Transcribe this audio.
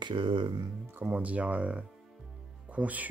Comment dire, conçu.